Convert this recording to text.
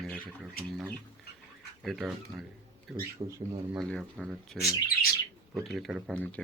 এক এক রকম নাম। এটা আপনার ইউজ করছি নর্মালি আপনার হচ্ছে প্রতি লিটার পানিতে।